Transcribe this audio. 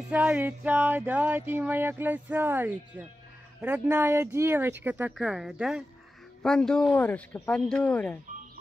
Красавица, да, ты моя красавица. Родная девочка такая, да? Пандорушка, Пандора.